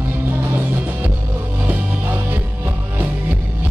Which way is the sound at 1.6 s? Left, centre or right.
Right.